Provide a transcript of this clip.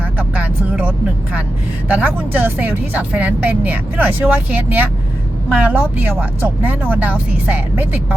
กับการซื้อรถ1คัน แต่ถ้าคุณเจอเซลล์ที่จัดไฟแนนซ์เป็นเนี่ย พี่หน่อยเชื่อว่าเคสเนี้ย มารอบเดียวอะจบแน่นอนดาวน์400,000ไม่ติด